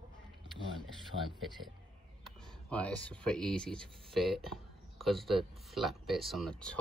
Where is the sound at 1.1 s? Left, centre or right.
Right.